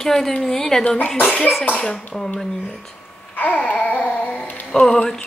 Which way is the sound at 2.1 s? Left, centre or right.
Centre.